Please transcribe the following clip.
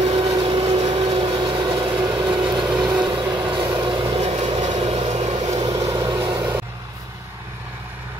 (no speech)